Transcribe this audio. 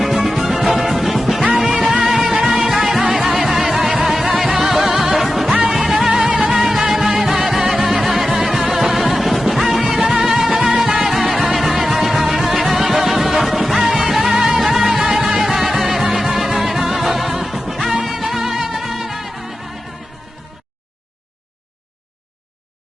(no speech)